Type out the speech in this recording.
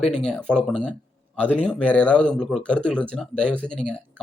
நீங்கள் ஃபாலோ பண்ணுங்கள். அதுலேயும் வேறு ஏதாவது உங்களுக்கு ஒரு கருத்துக்கள் இருந்துச்சுன்னா தயவு செஞ்சு நீங்கள்.